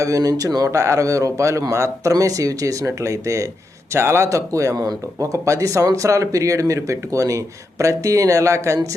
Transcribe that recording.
నుంచి 160 రూపాయలు మాత్రమే సేవ్ చేసినట్లయితే చాలా తక్కువ అమౌంట్. ఒక 10 సంవత్సరాల పీరియడ్ మీరు పెట్టుకొని ప్రతి నెల.